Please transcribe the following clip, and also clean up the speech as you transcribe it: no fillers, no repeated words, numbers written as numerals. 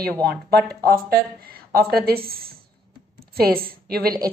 You want. But after this phase you will